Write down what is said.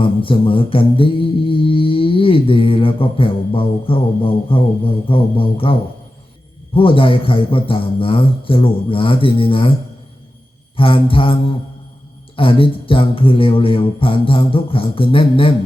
ำเสมอกันดีดีแล้วก็แผ่วเบาเข้าเบาเข้าเบาเข้าเบาเข้า ผู้ใดใครก็ตามนะ สรุปนะทีนี้นะ ผ่านทาง อนิจจังคือเร็วๆผ่านทางทุกขังคือแน่นๆ